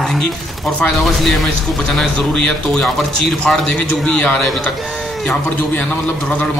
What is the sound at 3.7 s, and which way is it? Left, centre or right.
Speech, centre.